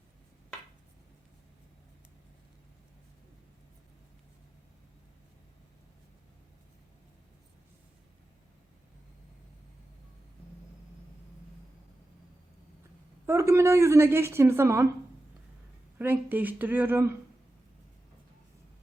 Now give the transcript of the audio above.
Örgümün ön yüzüne geçtiğim zaman renk değiştiriyorum.